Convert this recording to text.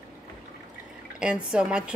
And so my